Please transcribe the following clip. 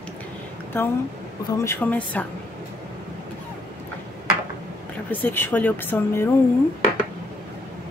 Então, vamos começar. Para você que escolheu a opção número 1,